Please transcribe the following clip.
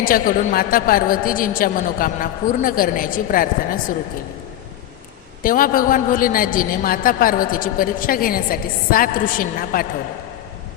त्यांच्याकडून माता पार्वतीजींच्या मनोकामना पूर्ण करण्याची प्रार्थना सुरू केली. तेव्हा भगवान भोलेनाथजीने माता पार्वतीची परीक्षा घेण्यासाठी 7 ऋषींना पाठवले.